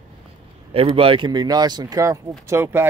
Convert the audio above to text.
Everybody can be nice and comfortable. Tow pack.